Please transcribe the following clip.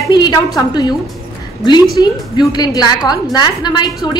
Let me read out some to you. Glycerin, butylene glycol, niacinamide, sodium.